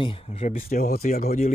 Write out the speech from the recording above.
Že by ste ho hociak hodili.